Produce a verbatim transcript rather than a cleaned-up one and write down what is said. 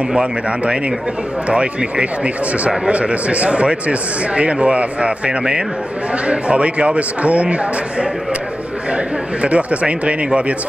Morgen mit einem Training traue ich mich echt nichts zu sagen. Also das ist, Holz ist irgendwo ein, ein Phänomen, aber ich glaube, es kommt dadurch, dass ein Training war, wird es